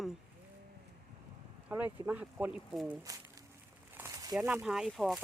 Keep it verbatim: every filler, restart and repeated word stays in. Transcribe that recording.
เขาเลยสิมาหักกลอีปู เดี๋ยวนำหาอีพอ.